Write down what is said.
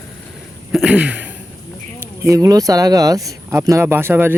এগুলো চারা গাছ আপনারা বাসা বাড়ি।